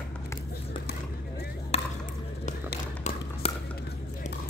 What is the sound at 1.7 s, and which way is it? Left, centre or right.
Chop, left.